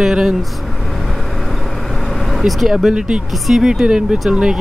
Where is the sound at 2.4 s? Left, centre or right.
Centre.